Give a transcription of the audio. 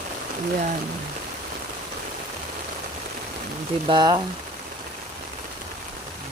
Ayan. Diba?